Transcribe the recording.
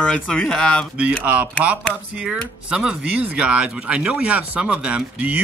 All right, so we have the pop-ups here. Some of these guys, which I know we have some of them. Do you